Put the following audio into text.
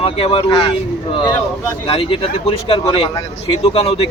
আমাকে আবার ওই গাড়ি যেটাতে পরিষ্কার করে সেই দোকানও।